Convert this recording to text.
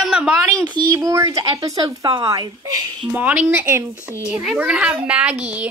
The Modding Keyboards, episode 5. Modding the M key. We're gonna have Maggie.